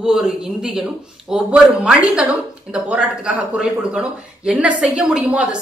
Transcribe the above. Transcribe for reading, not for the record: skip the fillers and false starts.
ஒவ்வொரு இந்தியனும் ஒவ்வொரு மனிதனும் இந்த போராட்டத்துக்காக குரல் கொடுக்கணும். என்ன செய்ய முடியுமோ அதை.